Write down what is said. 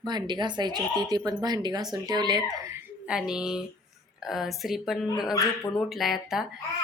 भांडी घासायची होती, ते पण भांडी घासून ठेवलेत. आणि श्री पण झोपून उठलाय आता.